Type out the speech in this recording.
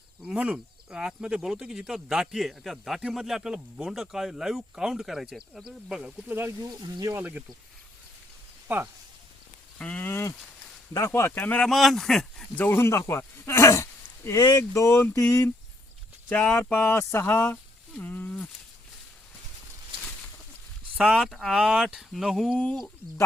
म्हणून आतमध्ये बोलवतो की जिथं दाटी आहे त्या दाटीमधले आपल्याला बोंड काय लाईव्ह काउंट करायचे आहेत. आता बघा कुठलं झाड घेऊ, हे वाला घेतो. पा, दाखवा कॅमेरामन, जवळून दाखवा. 1 2 3 4 5 6 7 8 9 10.